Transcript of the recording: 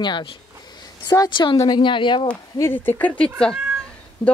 Gnjavi. Sad će onda me gnjavi, evo, vidite, krtica.